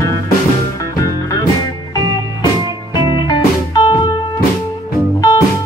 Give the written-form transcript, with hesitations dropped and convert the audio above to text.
(no speech)